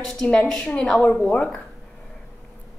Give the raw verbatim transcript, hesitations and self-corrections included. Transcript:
Dimension in our work.